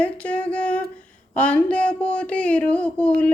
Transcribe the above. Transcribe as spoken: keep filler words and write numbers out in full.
అందపు తిరుపుల.